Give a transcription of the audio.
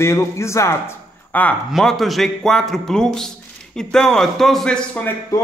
Exato. Ah, Moto G4 Plus. Então, ó, todos esses conectores.